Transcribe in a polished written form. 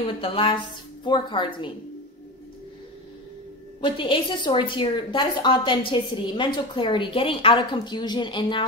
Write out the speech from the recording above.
What the last four cards mean. With the Ace of Swords here, that is authenticity, mental clarity, getting out of confusion, and now